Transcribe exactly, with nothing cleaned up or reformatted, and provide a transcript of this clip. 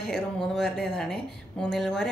Hair മൂന്ന് പേരുടേതാണ്. മൂന്നിൽ ഒരാ.